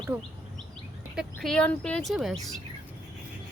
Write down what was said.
একটা ক্রেয়ন পেয়েছে, ব্যাস।